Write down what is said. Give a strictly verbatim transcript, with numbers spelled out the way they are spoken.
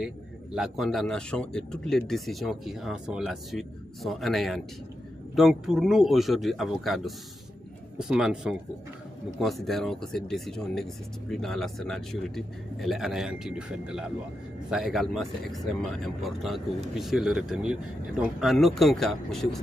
La condamnation et toutes les décisions qui en sont la suite sont anéanties. Donc pour nous aujourd'hui, avocats de Ousmane Sonko, nous considérons que cette décision n'existe plus dans l'arsenal juridique, elle est anéantie du fait de la loi. Ça également, c'est extrêmement important que vous puissiez le retenir. Et donc, en aucun cas, monsieur.